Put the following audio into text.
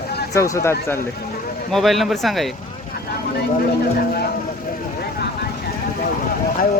चौसं दात चालले. Mobile number सांगा हे. Mobile number.